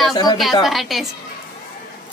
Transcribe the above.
आपको कैसा है टेस्ट?